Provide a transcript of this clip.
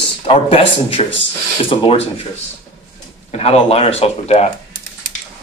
Our best interest is the Lord's interest, and how to align ourselves with that.